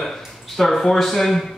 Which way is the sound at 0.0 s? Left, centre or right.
Centre.